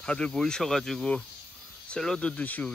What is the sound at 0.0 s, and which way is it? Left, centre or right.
Speech, centre.